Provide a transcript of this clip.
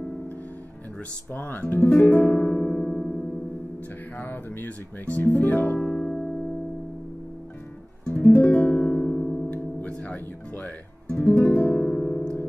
And respond to how the music makes you feel with how you play.